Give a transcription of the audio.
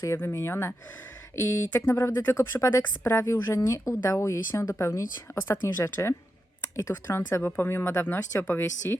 Je wymienione. I tak naprawdę tylko przypadek sprawił, że nie udało jej się dopełnić ostatniej rzeczy. I tu wtrącę, bo pomimo dawności opowieści,